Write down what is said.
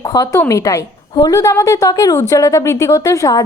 ক্ষত মেটায়। হলুদ আমাদের ত্বকের উজ্জ্বলতা বৃদ্ধি করতে সাহায্য।